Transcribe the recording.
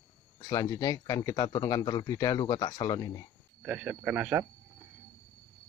Selanjutnya akan kita turunkan terlebih dahulu kotak salon ini. Kita siapkan asap.